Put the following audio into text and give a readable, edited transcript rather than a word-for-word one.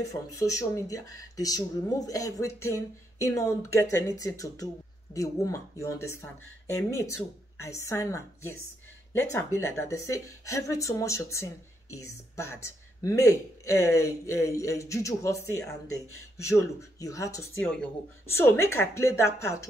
From social media. They should remove everything. He not get anything to do with the woman, you understand? And me too, I sign am, yes. Let am be like that. They say every too much of thing is bad. May Juju Austin and Yul, you have to stay on your own. So make I play that part.